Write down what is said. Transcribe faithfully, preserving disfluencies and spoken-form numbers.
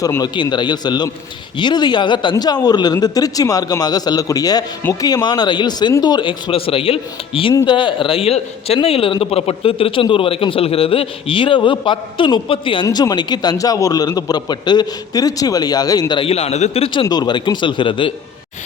நோக்கி இந்த ரயில் செல்லும். இறுதியாக தஞ்சாவூரிலிருந்து திருச்சி மார்க்கமாக செல்லக்கூடிய முக்கியமான ரயில் செந்தூர் எக்ஸ்பிரஸ் ரயில். இந்த ரயில் சென்னையிலிருந்து புறப்பட்டு திருச்செந்தூர் வரைக்கும் செல்கிறது. இரவு பத்து முப்பத்தி அஞ்சு மணிக்கு தஞ்சாவூரிலிருந்து புறப்பட்டு திருச்சி வழியாக இந்த ரயிலானது திருச்செந்தூர் வரைக்கும் செல்கிறது.